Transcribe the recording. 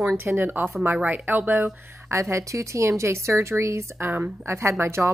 Torn tendon off of my right elbow. I've had 2 TMJ surgeries. I've had my jaw